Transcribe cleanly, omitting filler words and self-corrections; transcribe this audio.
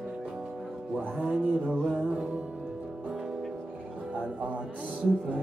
Were hanging around an art super.